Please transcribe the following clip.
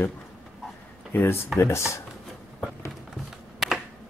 Is this.